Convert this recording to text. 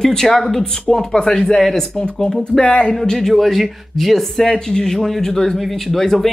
Aqui o Thiago do descontopassagensaereas.com.br. No dia de hoje, dia 7 de junho de 2022, eu venho